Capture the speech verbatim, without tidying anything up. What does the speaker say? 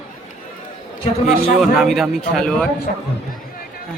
ইনিও নামি দামি খেলোয়াড়।